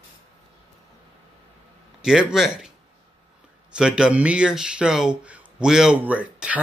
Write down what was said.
Get ready. The Dahmir Show will return.